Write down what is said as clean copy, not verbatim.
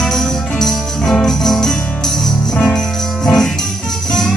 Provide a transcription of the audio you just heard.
(no speech)